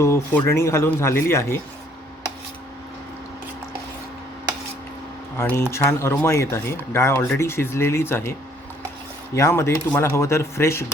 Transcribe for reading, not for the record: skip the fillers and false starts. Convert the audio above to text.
फोडणी घालून झालेली आहे आणि छान अरोमा येत आहे. डाळ ऑलरेडी शिजलेलीच आहे. यामध्ये तुम्हाला हवं तर फ्रेश.